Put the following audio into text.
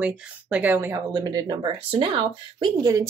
I only have a limited number. So now we can get into